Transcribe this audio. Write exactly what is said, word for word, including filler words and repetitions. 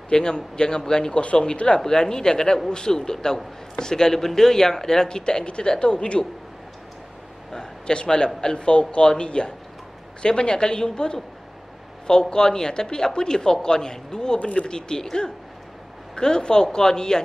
Jangan jangan berani kosong gitulah. Berani dan kadang usaha untuk tahu segala benda yang dalam kitab yang kita tak tahu, rujuk. Ha, macam semalam Al-Fauqaniyah. Saya banyak kali jumpa tu. Fauqaniyah. Tapi apa dia Fauqaniyah? Dua benda bertitik ke? Ke Fauqaniyah?